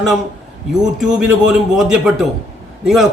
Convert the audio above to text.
യൂട്യൂബിന് പോലും ബോധ്യപ്പെട്ടു. നിങ്ങൾ.